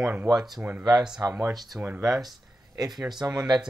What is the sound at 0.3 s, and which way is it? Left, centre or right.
Speech, right.